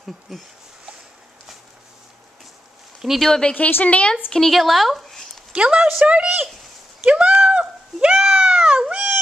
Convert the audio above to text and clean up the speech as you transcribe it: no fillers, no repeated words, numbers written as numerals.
Can you do a vacation dance? Can you get low? Get low, Shorty! Get low! Yeah! Wee!